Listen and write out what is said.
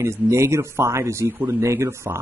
Is negative 5 is equal to negative 5.